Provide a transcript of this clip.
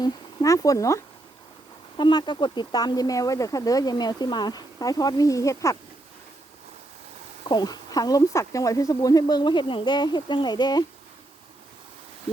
หน้าฝนเนาะ ถ้ามาก็กดติดตามยายแมวไว้เด้อค่ะเด้อยายแมวที่มาถ่ายทอดวิธีเฮ็ดผัก ของทางลมสักจังหวัดเพชรบูรณ์ให้เบิ่งว่าเฮ็ดหยังแด้เฮ็ดจังไหนแด้